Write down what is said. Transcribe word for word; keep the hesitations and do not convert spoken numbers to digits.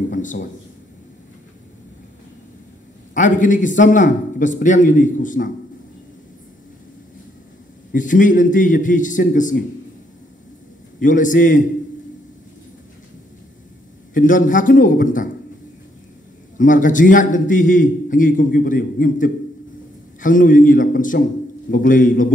Pan sawat. Ai begini ki samla ki bas priang ini kusna. Ngikmi lenti ye pi chisen kesngi. Yo le se hindon hakno ko bentang. Mar ka jingat lenti hi hangi kum ki beriu ngim tip hangnu yangi la pensong ngoblei.